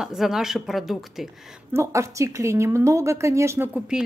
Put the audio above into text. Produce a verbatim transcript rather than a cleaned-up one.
За наши продукты. Но артиклей немного, конечно, купили.